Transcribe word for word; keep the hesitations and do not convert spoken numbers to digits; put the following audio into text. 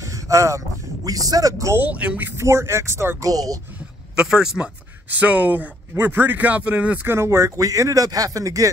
Um, we set a goal and we four X'd our goal the first month. So we're pretty confident it's gonna work. We ended up having to get